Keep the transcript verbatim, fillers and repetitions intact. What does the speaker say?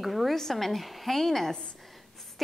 Gruesome and heinous.